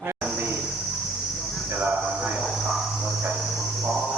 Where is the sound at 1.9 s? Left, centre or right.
Right.